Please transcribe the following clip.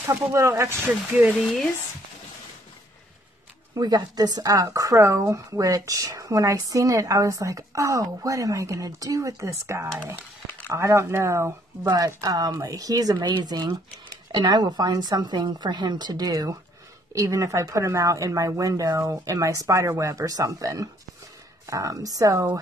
Couple little extra goodies. We got this crow, which when I seen it, I was like, oh, what am I going to do with this guy? I don't know, but he's amazing, and I will find something for him to do, even if I put him out in my window, in my spider web or something. So